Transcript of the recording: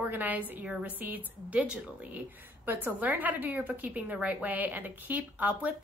Organize your receipts digitally, but to learn how to do your bookkeeping the right way and to keep up with